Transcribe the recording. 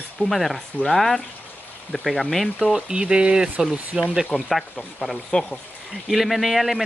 Espuma de rasurar, de pegamento y de solución de contactos para los ojos. Y le menea, le menea.